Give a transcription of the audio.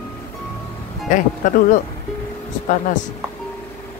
Tar dulu. Masih panas.